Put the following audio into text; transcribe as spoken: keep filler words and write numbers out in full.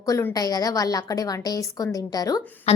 ఉంటాయి కదా, వాళ్ళు అక్కడే వంట చేసుకొని తింటారు.